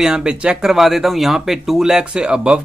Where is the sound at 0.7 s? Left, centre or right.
Centre.